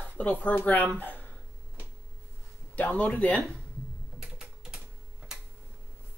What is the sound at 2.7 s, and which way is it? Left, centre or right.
Speech, centre.